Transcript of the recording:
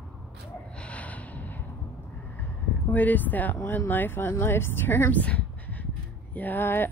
What is that one? Life on life's terms. Yeah,